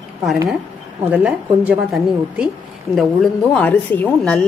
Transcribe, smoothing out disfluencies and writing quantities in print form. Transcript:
பாருங்கள், முதல்ல கொஞ்சமாக தண்ணி ஊற்றி இந்த உளுந்தும் அரிசியும் நல்லா.